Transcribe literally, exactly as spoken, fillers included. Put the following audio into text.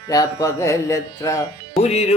രാപ്പകലെത്ര. കൂരിരു.